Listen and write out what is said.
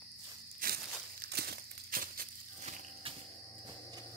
(no speech)